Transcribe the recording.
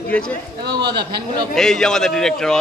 কি হয়েছে? এই যে আমাদের ডিরেক্টর।